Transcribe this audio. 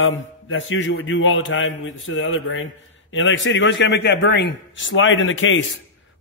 That's usually what we do all the time with the other bearing. And like I said, you always got to make that bearing slide in the case.